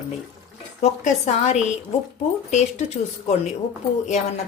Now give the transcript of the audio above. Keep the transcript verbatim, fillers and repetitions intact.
ఒక్కసారి ఉప్పు టేస్ట్ చూసుకోండి. ఉప్పు ఏమన్నా.